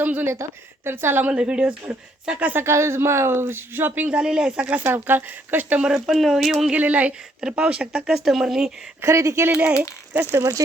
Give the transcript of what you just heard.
समजून येतात. तर चला म्हणलं व्हिडिओज काढू. सकाळ सकाळ शॉपिंग झालेली आहे. सकाळ सकाळ कस्टमर पण येऊन गेलेलं आहे. तर पाहू शकता, कस्टमरनी खरेदी केलेली आहे कस्टमरचे.